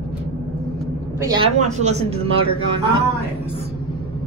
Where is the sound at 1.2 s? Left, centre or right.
Centre.